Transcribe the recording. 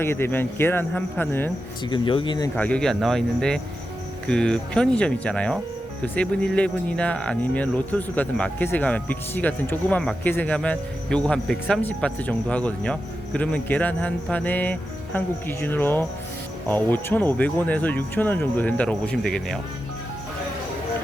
하게 되면 계란 한 판은 지금 여기는 가격이 안 나와 있는데 그 편의점 있잖아요. 그 세븐일레븐이나 아니면 로토스 같은 마켓에 가면, 빅시 같은 조그만 마켓에 가면 요거 한 130바트 정도 하거든요. 그러면 계란 한 판에 한국 기준으로 5,500원에서 6,000원 정도 된다고 보시면 되겠네요.